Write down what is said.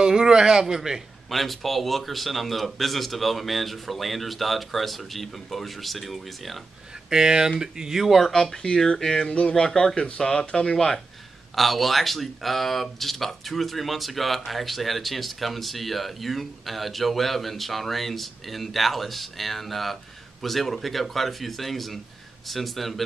Who do I have with me? My name is Paul Wilkerson. I'm the Business Development Manager for Landers Dodge Chrysler Jeep in Bossier City, Louisiana. And you are up here in Little Rock, Arkansas. Tell me why. Well, actually, just about 2 or 3 months ago, I actually had a chance to come and see you, Joe Webb, and Sean Raines in Dallas, and was able to pick up quite a few things, and since then I've been